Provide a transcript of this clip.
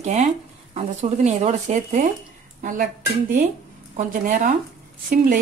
அந்த சுடுதண்ணி இதோடு சேர்த்து நல்லா கிண்டி கொஞ்சம் நேரம் சிம்ல.